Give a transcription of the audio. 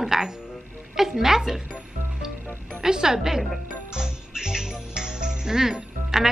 Guys, it's massive. It's so big. I'm